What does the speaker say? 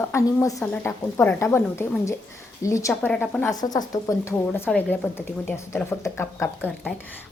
आणि मसाला टाकून पराठा बनवते. म्हणजे लिचा पराठा पण असंच असतो, पण थोडासा वेगळ्या पद्धतीमध्ये असतो. त्याला फक्त काप काप करतायत.